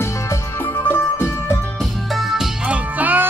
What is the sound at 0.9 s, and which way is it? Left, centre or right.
Music, left.